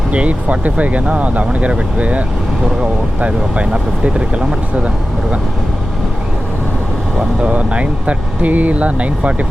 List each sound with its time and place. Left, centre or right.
0.1 s speech: right
7.2 s speech: right